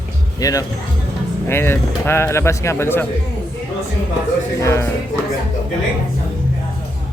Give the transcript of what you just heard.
Yan o. Ayun, palabas nga, bansa. Yeah. Galing.